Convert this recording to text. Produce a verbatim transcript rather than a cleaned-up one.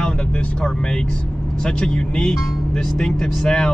That this car makes. Such a unique, distinctive sound.